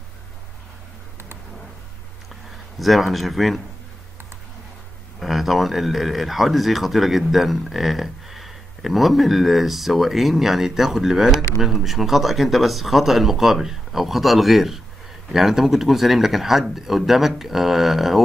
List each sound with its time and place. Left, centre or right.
2.8 s speech: centre
5.2 s speech: centre